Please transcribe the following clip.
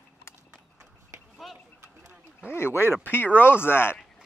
Hey, way to Pete Rose that.